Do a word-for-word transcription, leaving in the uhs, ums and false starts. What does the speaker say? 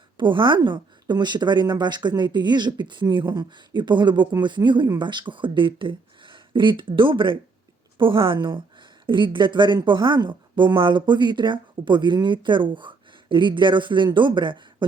Погано, тому що тваринам важко знайти їжу під снігом, і по глибокому снігу їм важко ходити. Лід добре, погано. Лід для тварин погано, бо мало повітря, уповільнюється рух. Лід для рослин добре,